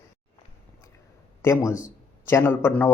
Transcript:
તેમજ ચેનલ પર નવા.